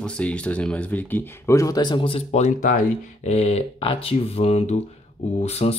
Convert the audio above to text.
Vocês trazendo mais um vídeo aqui. Hoje eu vou estar ensinando como vocês podem estar aí ativando o Samsung.